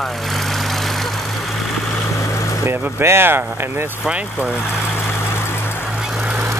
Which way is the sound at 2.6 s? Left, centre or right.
Right.